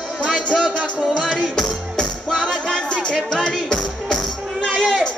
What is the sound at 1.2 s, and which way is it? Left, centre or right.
Music, centre.